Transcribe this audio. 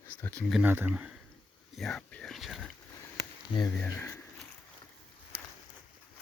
Z takim gnatem. Ja pierdzielę. Nie wierzę.